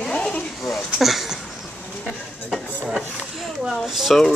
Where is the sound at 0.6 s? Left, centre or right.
Centre.